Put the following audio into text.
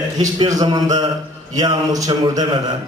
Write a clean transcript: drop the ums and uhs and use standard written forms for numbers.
Hiçbir zamanda yağmur çamur demeden.